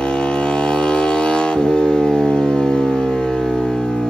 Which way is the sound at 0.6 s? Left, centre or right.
Left.